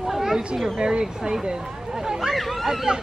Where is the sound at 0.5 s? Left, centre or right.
Centre.